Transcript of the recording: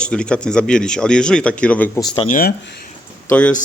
Delikatnie zabielić, ale jeżeli taki rowek powstanie, to jest